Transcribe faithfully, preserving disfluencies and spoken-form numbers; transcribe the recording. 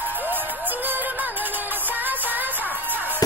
친구를 만나느라 shy shy shy.